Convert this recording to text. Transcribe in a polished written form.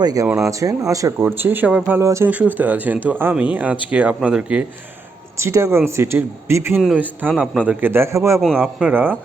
সবাই কেমন আছেন? আশা করছি সবাই ভালো আছেন, সুস্থ আছেন। তো আমি আজকে আপনাদেরকে চিটাগং সিটির বিভিন্ন স্থান আপনাদেরকে দেখাবো এবং আপনারা